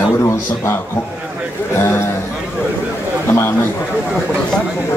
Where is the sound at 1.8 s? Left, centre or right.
Left.